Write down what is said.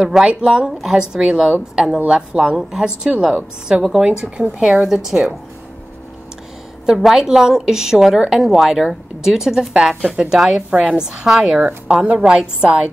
The right lung has three lobes and the left lung has two lobes. So we're going to compare the two. The right lung is shorter and wider due to the fact that the diaphragm is higher on the right side.